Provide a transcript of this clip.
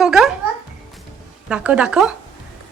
हो ग, दाखव दाखव.